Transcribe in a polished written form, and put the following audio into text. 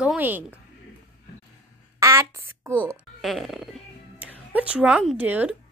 Going. At school. What's wrong, dude?